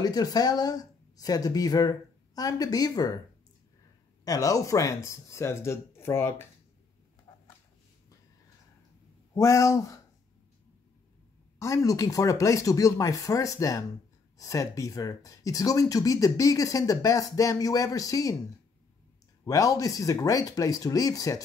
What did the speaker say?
Little fella, said the beaver. I'm the beaver. Hello, friends, says the frog. Well, I'm looking for a place to build my first dam, said Beaver. It's going to be the biggest and the best dam you ever seen. Well, this is a great place to live, said